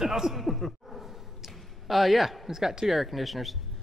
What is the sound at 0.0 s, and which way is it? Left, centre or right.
Speech, centre.